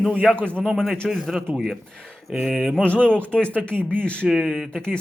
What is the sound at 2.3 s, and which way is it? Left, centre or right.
Speech, right.